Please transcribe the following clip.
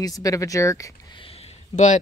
He's a bit of a jerk. But